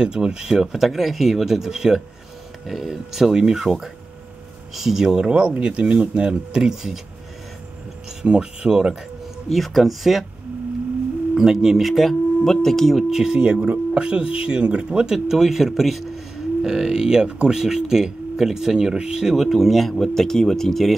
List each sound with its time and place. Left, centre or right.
0.0 s speech: centre
8.3 s speech: centre
9.5 s speech: centre
11.3 s speech: centre
13.1 s speech: centre
13.6 s speech: right
15.1 s speech: centre